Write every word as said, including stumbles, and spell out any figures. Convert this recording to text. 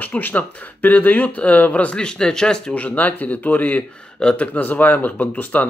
Штучно передают в различные части уже на территории так называемых бантустанов.